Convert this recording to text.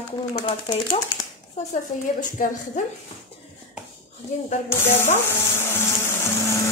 معكم المرة الفايته، فصافي هي باش كنخدم. غادي نضربو دابا.